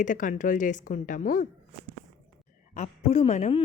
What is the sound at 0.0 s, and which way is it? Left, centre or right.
Speech, left.